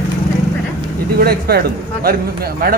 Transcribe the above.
ఇది కూడా ఎక్స్పైర్డ్ ఉంది. మరి మేడం.